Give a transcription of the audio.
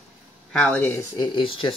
how it is. It is just